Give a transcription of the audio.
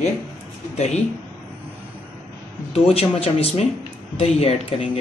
दही 2 चम्मच हम इसमें दही ऐड करेंगे।